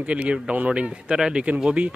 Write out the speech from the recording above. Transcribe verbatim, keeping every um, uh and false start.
के लिए डाउनलोडिंग बेहतर है, लेकिन वो भी।